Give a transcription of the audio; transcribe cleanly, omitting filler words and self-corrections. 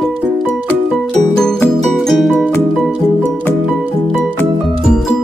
(no speech)